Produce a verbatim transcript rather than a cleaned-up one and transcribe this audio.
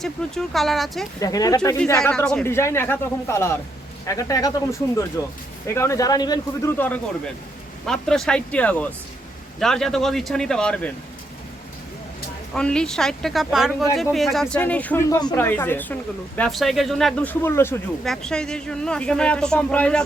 প্রচুর কালার আছে, দেখেন, এক একটা কিন্তু এক এক রকম ডিজাইন, এক এক রকম কালার, এক একটা এক এক রকম সৌন্দর্য। এই কারণে যারা নেবেন খুবই দ্রুত অর্ডার করবেন। মাত্র ষাট টাকা গজ, যার যত গজ ইচ্ছা নিতে পারবেন। অনলি ষাট টাকা পার গজে পেয়ে যাচ্ছেন এই সুন্দর সুন্দর কালেকশনগুলো। ব্যবসায়িকের জন্য একদম সুবর্ণ সুযোগ, ব্যবসায়ীদের জন্য আসলে এত কম প্রাইসে।